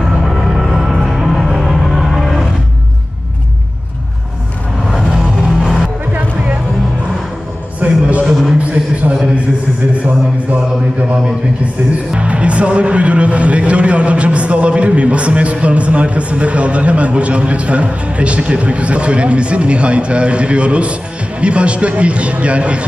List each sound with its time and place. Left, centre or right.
0.2 s music: centre
5.5 s music: centre
7.8 s music: right
8.3 s music: centre
8.5 s music: right
12.1 s speech: right